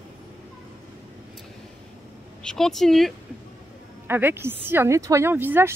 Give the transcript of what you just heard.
Je continue avec ici un nettoyant visage.